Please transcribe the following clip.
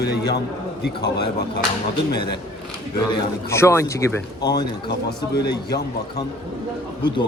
Böyle yan dik havaya bakar, anladın mı Eren? Böyle yani kafası, Şu anki gibi. Aynen, kafası böyle yan bakan bu.